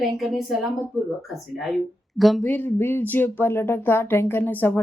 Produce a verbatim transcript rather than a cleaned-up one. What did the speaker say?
ટેન્કરને સલામતપૂર્વક ખસેડાયું. ગંભીર બ્રિજ પર લટકતા ટેન્કરને સફળ.